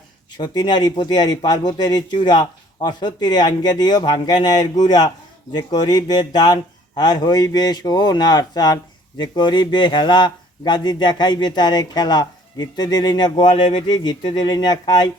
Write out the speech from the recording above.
সতী নারী পতিয়ারি পার্বতের চূড়া, অসতীরে আনগে দিও ভাঙ্গা নায়ের গুড়া। যে করিবে দান আর হইবে সোনার চান, যে করিবে হেলা গাদি দেখাইবে তারে খেলা। গীত দিলি না গোয়ালে বেটি, গীত দিলি না খাই।